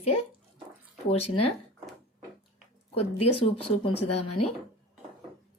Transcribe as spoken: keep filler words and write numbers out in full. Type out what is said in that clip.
పోసిన కొద్దిగా soup soup ఉంచుదామని.